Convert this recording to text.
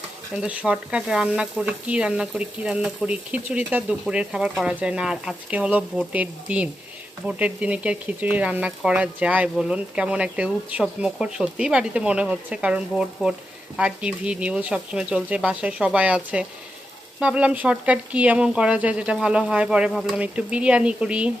কিন্তু শর্টকাট রান্না করি, কি রান্না করি, কি রান্না করি, খিচুড়িটা দুপুরের খাবার করা যায় না। আর আজকে হলো ভোটের দিন, ভোটের দিনে কি আর খিচুড়ি রান্না করা যায় বলুন? কেমন একটা উৎসব মুখর সত্যিই বাড়িতে মনে হচ্ছে, কারণ ভোট ভোট আর টিভি নিউজ সবসময় চলছে, বাসায় সবাই আছে। ভাবলাম শর্টকাট কি এমন করা যায় যেটা ভালো হয়। পরে ভাবলাম একটু বিরিয়ানি করি।